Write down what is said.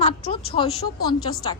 মাত্র 650 টাকা।